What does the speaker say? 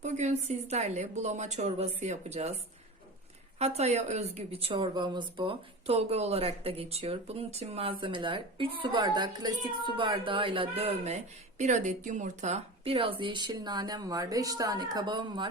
Bugün sizlerle bulama çorbası yapacağız. Hatay'a özgü bir çorbamız bu. Tolga olarak da geçiyor. Bunun için malzemeler: 3 su bardağı klasik su bardağıyla dövme, 1 adet yumurta, biraz yeşil nanem var, 5 tane kabağım var.